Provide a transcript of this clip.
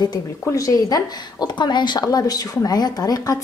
يطيب الكل جيدا، وبقوا معايا ان شاء الله باش تشوفوا معايا طريقه.